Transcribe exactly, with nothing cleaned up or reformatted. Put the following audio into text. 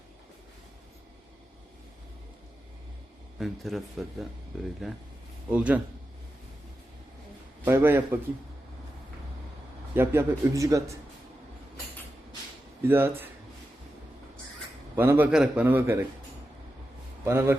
Ön tarafları da böyle. Olcan. Bay bay yap bakayım. Yap yap yap. Öpücük at. Bir daha at. Bana bakarak, bana bakarak. Bana bak.